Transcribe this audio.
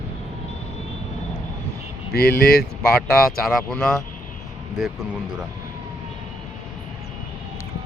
বেলে বাটা চারাপোনা দেখুন বন্ধুরা।